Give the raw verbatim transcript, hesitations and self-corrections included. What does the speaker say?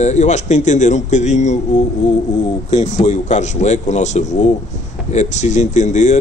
Eu acho que para entender um bocadinho o, o, o, quem foi o Carlos Bleck, o nosso avô, é preciso entender.